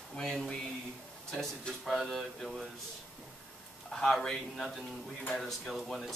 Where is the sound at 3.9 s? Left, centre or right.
Centre.